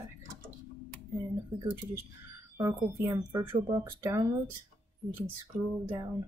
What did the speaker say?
And if we go to just OracleVM VirtualBox downloads, we can scroll down.